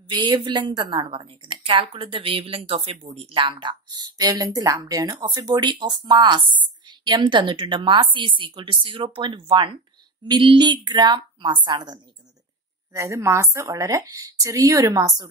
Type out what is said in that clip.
Wave length എന്നാണ് പറഞ്ഞേക്കുന്നത്. Calculate the wavelength of a body lambda. Wavelength ലാംഡയാണ്. Of a body of mass M തന്നിട്ടുണ്ട്. Mass is equal to 0.1 milligram mass ആണ് തന്നിരിക്കുന്നത്. അതായത് mass വളരെ ചെറിയൊരു മാസ്.